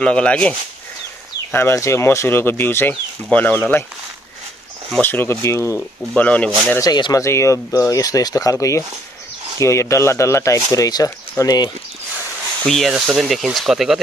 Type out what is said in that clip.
गर्नको लागि आमाले चाहिँ यो मसुरोको बिउ चाहिँ बनाउनलाई, मसुरोको बिउ बनाउने भनेर चाहिँ यसमा चाहिँ यो यस्तो यस्तो खालको यो डल्ला डल्ला टाइपको रहेछ, अनि कुइया जस्तो पनि देखिन्छ कतै कतै।